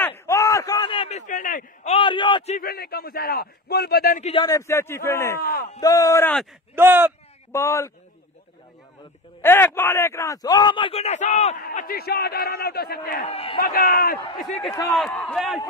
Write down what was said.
और खान है miss fielding और ये अच्छी फील्डिंग का मुजाहरा गुलबदन की जानिब से, अच्छी fielding. 2 run, 2 ball 1 ball 1 run. Oh my goodness, अच्छी शॉट और रन आउट हो सकते हैं, मगर इसी के साथ।